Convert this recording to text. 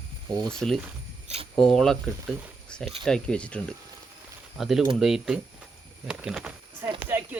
Ozil ഹോളൊക്കെ ഇട്ട് സെറ്റാക്കി വെച്ചിട്ടുണ്ട്. അതിൽ കൊണ്ടുപോയിട്ട് വെക്കണം. സെറ്റാക്കി.